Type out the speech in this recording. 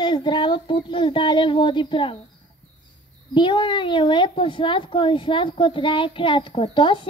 Je zdravo, put nas dalje vodi pravo. Bilo nam je lepo, slatko, ali slatko traje kratko. To se